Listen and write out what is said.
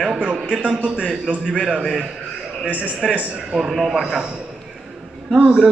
Pero ¿qué tanto te los libera de ese estrés por no marcar? No, creo.